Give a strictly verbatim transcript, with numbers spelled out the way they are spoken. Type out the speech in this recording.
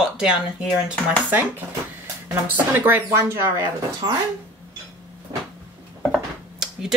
Down here into my sink, and I'm just going to grab one jar out at a time. You do